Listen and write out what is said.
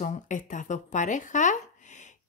Son estas dos parejas.